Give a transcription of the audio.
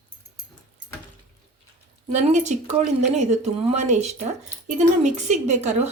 ನನಗೆ ಚಿಕ್ಕವಳಿಂದನೂ ಇದು ತುಂಬಾ ಇಷ್ಟ. ಇದನ್ನು ಮಿಕ್ಸಿಗೆ ಬೇಕಾದ್ರೂ.